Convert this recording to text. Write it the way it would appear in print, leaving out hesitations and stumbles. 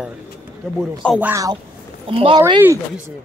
That boy don't Oh, wow. Amari. No, he said.